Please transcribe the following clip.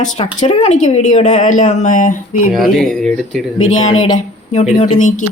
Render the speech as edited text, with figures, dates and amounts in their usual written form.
Structure കാണിക്കും വീഡിയോയുടെ എല്ലാം. ആദ്യം എടുത്തിട്ട്. ബിരിയാണിയുടെ ഇങ്ങോട്ട് ഇങ്ങോട്ട് നീക്കി.